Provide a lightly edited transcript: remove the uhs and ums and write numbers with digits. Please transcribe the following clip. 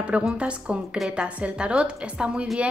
Preguntas concretas. El tarot está muy bien.